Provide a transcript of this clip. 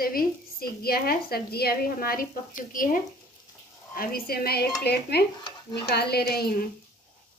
भी सीख गया है, सब्जियां भी हमारी पक चुकी है। अब इसे मैं एक प्लेट में निकाल ले रही हूँ।